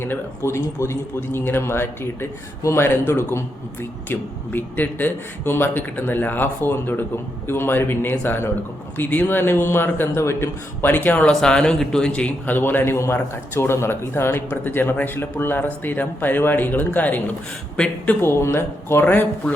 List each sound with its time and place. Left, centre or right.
0.4 s a man's voice: left
11.3 s speech: centre
12.5 s a man's voice: left
18.2 s a man's voice: left
19.0 s speech: left